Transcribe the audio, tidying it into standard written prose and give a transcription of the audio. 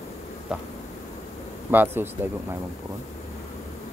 តោះបាទសួស្តីពុកម៉ែបងប្អូន។